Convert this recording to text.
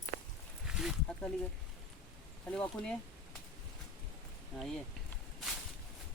ये, हात खाली कर, खाली वाकून ये. हा, ये.